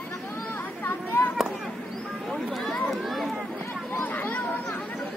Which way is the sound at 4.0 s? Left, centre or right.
Left.